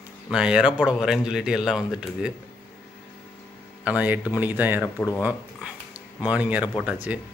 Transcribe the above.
நான் இற போட வரேன்னு சொல்லிட்டு எல்லாம் வந்துட்டுருக்கு. ஆனால் 8 மணிக்கு தான் இற போடுவோம். மார்னிங் இற போட்டாச்சு.